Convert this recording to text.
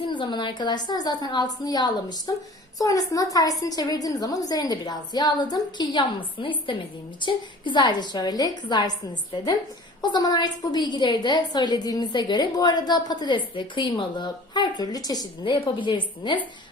Zaman arkadaşlar zaten altını yağlamıştım. Sonrasında tersini çevirdiğim zaman üzerinde biraz yağladım ki yanmasını istemediğim için güzelce şöyle kızarsın istedim. O zaman artık bu bilgileri de söylediğimize göre bu arada patatesli, kıymalı her türlü çeşidinde yapabilirsiniz.